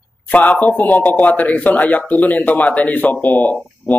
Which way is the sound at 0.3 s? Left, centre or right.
Left.